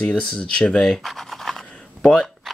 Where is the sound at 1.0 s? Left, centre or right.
Centre.